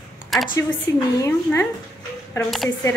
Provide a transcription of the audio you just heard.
Ativa o sininho, né? Pra vocês serem